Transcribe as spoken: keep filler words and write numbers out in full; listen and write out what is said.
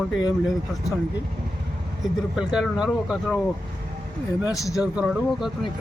అంటే ఏం లేదు ప్రస్తుతానికి. ఇద్దరు పిల్లకాయలు ఉన్నారు. ఒక అతను ఎంఎస్ చదువుతున్నాడు, ఒక అతను.